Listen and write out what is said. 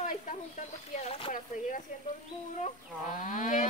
Ahí está juntando piedras para seguir haciendo el muro. Que